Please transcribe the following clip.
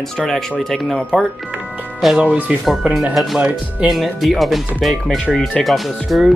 And start actually taking them apart. As always, before putting the headlights in the oven to bake, make sure you take off the screws.